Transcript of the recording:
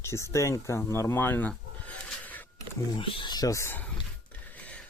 Чистенька, нормальна. Зараз.